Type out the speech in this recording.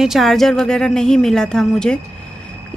Charger वगैरह नहीं मिला था मुझे।